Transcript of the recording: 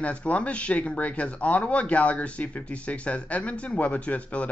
Has Columbus, Shake and Break has Ottawa, Gallagher C56 has Edmonton, Webbo 2 has Philadelphia.